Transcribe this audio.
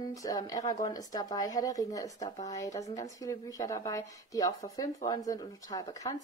Eragon ist dabei, Herr der Ringe ist dabei. Da sind ganz viele Bücher dabei, die auch verfilmt worden sind und total bekannt.